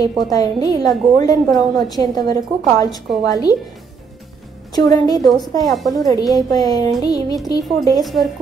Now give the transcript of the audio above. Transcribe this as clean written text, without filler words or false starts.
అయిపోతాయండి. ఇలా golden brown వచ్చేంత వరకు కాల్చుకోవాలి. చూడండి, దోసకాయ అప్పలు రెడీ అయిపోయాయండి. ఇవి 3-4 డేస్ వరకు.